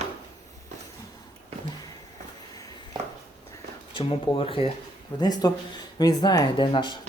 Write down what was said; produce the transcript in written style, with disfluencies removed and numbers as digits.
Чому поверхи вниз, то він знає, де наш.